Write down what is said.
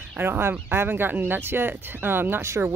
I haven't gotten nuts yet. I'm not sure.